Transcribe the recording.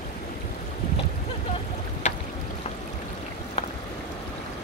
(no speech)